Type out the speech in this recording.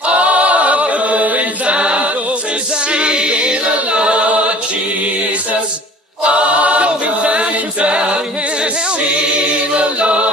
Oh, going down to see the Lord Jesus. Oh, going down to see the Lord.